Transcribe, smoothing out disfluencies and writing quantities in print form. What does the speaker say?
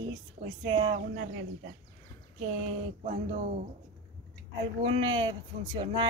Pues sea una realidad, que cuando algún funcionario